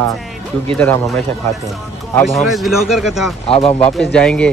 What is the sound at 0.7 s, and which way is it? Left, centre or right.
Speech, centre.